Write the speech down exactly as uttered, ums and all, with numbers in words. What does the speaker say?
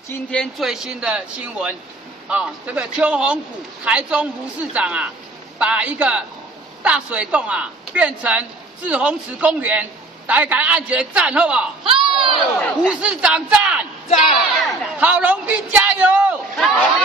今天最新的新闻啊，这个邱鸿谷台中胡市长啊，把一个大水洞啊变成滞洪池公园，大家给按一个赞，好不好？好。胡市长赞赞，郝龙斌加油！